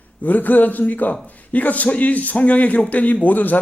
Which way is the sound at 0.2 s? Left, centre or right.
Left.